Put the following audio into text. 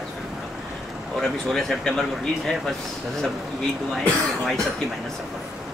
इस फिल्म का। और अभी 16 सितंबर को रिलीज़ है। बस सब यही दुआएं कि हमारी सबकी मेहनत सफल हो।